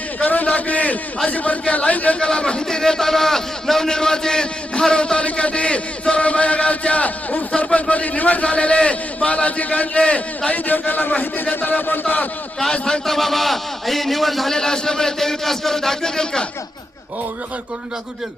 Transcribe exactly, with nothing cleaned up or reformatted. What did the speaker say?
करून दाखवील, अशी प्रतिक्रिया लाईव्ह देवकरला माहिती देताना नवनिर्वाचित धारूर तालुक्यातील चोरंबा या गावच्या उपसरपंचपदी निवड झालेले बालाजी गांडले लाईव्ह देवकरला माहिती देताना बोलतात. काय सांगता बाबा, ही निवड झालेली असल्यामुळे ते विकास करून दाखवतील का? हो, विकास करून दाखवतील.